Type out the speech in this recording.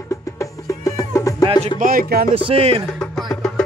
Magic Mike on the scene.